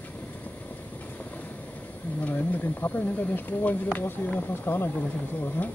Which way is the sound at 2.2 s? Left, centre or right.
Left.